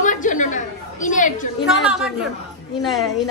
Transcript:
আমার জন্য না, ইনায়ের জন্য। ইনায়ের জন্য। ইনায়া।